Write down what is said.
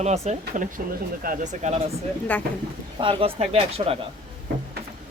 আছে, অনেক সুন্দর সুন্দর কাজ আছে, কালার আছে। দেখেন। পার গজ থাকবে 100 টাকা।